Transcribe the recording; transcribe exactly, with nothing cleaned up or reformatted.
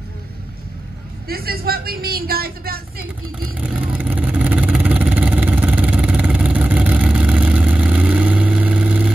This is what we mean, guys, about safety. These guys.